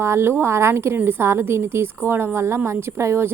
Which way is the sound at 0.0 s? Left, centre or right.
Right.